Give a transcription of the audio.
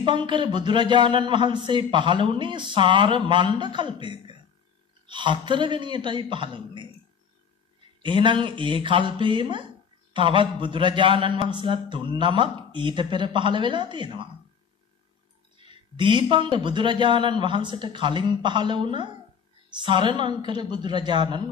දීපංකර බුදුරජාණන් වහන්සේ පහළ වුණේ සාර මණ්ඩ කල්පයක. හතරවෙනියටයි පහළ වුණේ. එහෙනම් ඒ කල්පයේම තවත් බුදුරජාණන් වහන්සේලා තුන් නමක් ඊට පෙර පහළ වෙලා තියෙනවා. දීපංකර බුදුරජාණන් වහන්සේට කලින් පහළ වුණා සරණංකර බුදුරජාණන්.